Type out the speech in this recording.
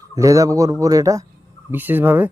লেদা পোকার উপর এটা বিশেষভাবে।